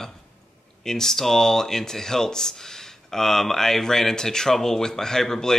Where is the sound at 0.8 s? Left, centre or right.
Centre.